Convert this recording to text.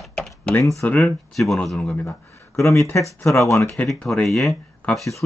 length를 집어넣어 주는 겁니다. 그럼 이 텍스트라고 하는 character array의 값이.